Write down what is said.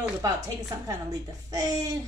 About taking some kind of leap of faith.